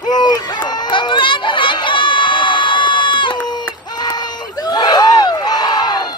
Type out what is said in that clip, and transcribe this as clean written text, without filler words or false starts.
Congratulations!